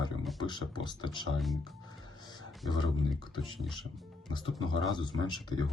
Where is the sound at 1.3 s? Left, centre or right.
Centre.